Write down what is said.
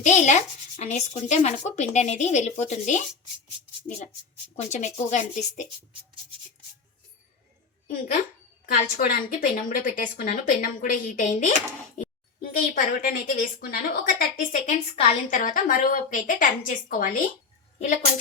ఇలా అనేసుకుంటే మనకు పిండి అనేది వెళ్ళిపోతుంది. ఇలా కొంచెం ఎక్కువగా అనిపిస్తే. ఇంకా కాల్చుకోవడానికి పెన్నం కూడా పెట్టేసుకున్నాను. పెన్నం కూడా హీట్ అయింది. ఇంకా ఈ పరోటాని అయితే వేసుకున్నాను. ఒక 30 సెకండ్స్ కాలిన తర్వాత మరోవైపు అయితే టర్న్ చేసుకోవాలి. ఇలా కొంచెం.